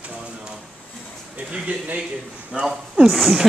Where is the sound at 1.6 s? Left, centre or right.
Right.